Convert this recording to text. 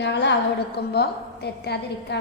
അളവെടുക്കുമ്പോൾ തെറ്റാതിരിക്കാൻ.